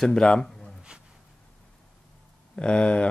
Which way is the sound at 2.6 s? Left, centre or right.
Left.